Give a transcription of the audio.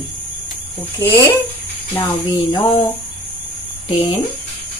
Okay, now we know 10.